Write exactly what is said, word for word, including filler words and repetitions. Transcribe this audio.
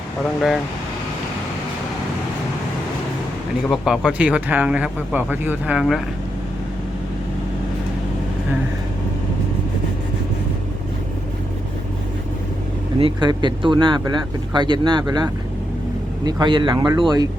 คอทองแดง อันนี้ก็ประกอบเข้าที่เข้าทางนะครับประกอบเข้าที่เข้าทางแล้ว อ่า อันนี้เคยเปลี่ยนตู้หน้าไปแล้ว เป็นคอยเย็นหน้าไปแล้ว นี่คอยเย็นหลังมารั่วอีก